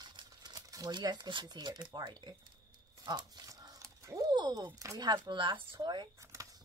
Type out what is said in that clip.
Well, you guys get to see it before I do. Oh. Ooh, we have Blastoise.